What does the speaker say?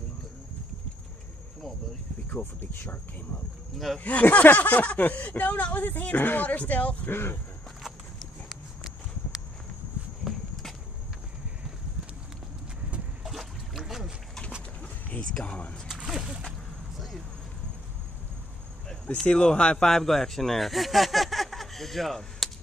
Come on, buddy. It'd be cool if a big shark came up. No. No, not with his hand in the water still. He's gone. See you. You see a little high five action there. Good job.